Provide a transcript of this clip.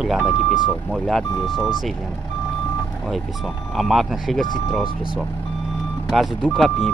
Molhado aqui, pessoal, molhado mesmo, só vocês vendo. Olha aí, pessoal, a máquina chega a se troço, pessoal. Caso do capim,